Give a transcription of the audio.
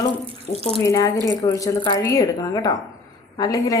ഉപ്പും വിനാഗിരിയൊക്കെ ഒഴിച്ചൊന്ന് കഴുകിയെടുക്കണം കേട്ടോ. അല്ലെങ്കിൽ.